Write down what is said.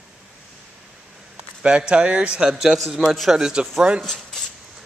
Back tires have just as much tread as the front.